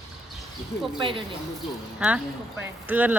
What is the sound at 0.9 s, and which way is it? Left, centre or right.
Speech, centre.